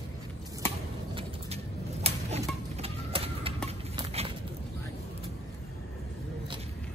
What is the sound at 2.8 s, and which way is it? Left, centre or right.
Music, right.